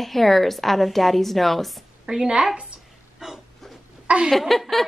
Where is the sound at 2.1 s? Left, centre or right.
Right.